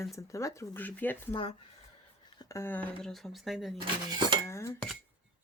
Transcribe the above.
Cm. Grzbiet ma, zaraz Wam znajdę linijkę.